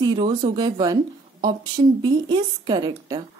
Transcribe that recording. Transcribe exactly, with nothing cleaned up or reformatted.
Zeros हो गए one. Option B is correct.